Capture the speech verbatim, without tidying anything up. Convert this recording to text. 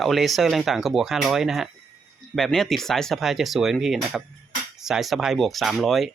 เอาเลเซอร์อะไรต่างๆก็บวก ห้าร้อย นะฮะ แบบนี้ติดสายสะพายจะสวยนะพี่นะครับ สายสะพายบวก สามร้อย